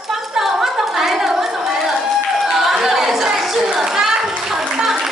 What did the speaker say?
王董，王董来了，王董来了，王董赞助了8瓶，很棒。